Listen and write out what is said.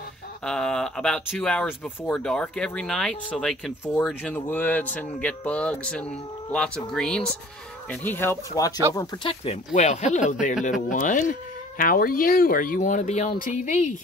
about 2 hours before dark every night so they can forage in the woods and get bugs and lots of greens. And he helps watch over and protect them. Well, hello there, little one. How are you? Are you want to be on TV?